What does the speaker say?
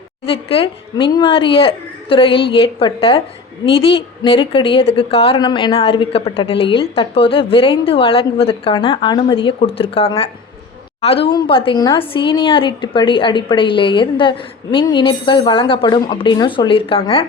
இதுக்கு மின்வாரிய துறையில் ஏற்பட்ட நிதி நெருக்கடி அதுக்கு காரணம் என அறிவிக்கப்பட்ட நிலையில் தற்போது விரைந்து வழங்குவதற்கான அனுமதியை கொடுத்துருக்காங்க. அதுவும் பார்த்திங்கன்னா சீனியாரிட்டி படி அடிப்படையிலேயே இந்த மின் இணைப்புகள் வழங்கப்படும் அப்படின்னு சொல்லியிருக்காங்க.